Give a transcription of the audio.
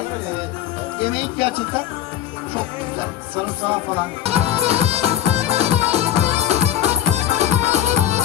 Yemeği gerçekten çok güzel. Sarımsağı falan.